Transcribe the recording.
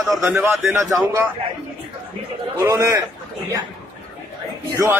और धन्यवाद देना चाहूंगा। उन्होंने जो।